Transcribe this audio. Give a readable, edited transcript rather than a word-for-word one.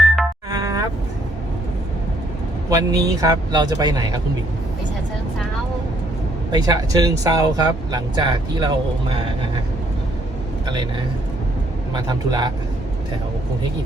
ครับ วันนี้ครับเราจะไปไหนครับคุณบิ๋ม ไปฉะเชิงเทรา ไปฉะเชิงเทราครับ หลังจากที่เรามา อะไรนะ มาทำธุระแถวกรุงเทพ